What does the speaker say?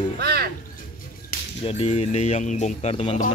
Jadi ini yang bongkar teman-teman.